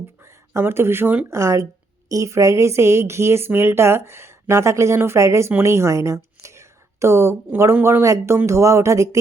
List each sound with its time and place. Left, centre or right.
0.5 s speech: right